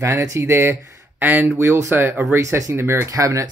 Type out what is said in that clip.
Vanity there. And we also are recessing the mirror cabinet.